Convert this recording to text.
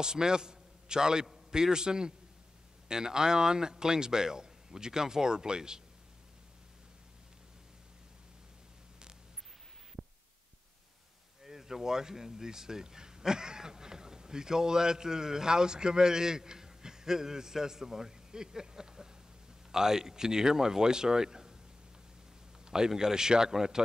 Smith, Charlie Peterson, and Ion Klingsbeil. Would you come forward, please? To Washington, D.C. He told that to the House Committee in his testimony. Can you hear my voice all right? I even got a shock when I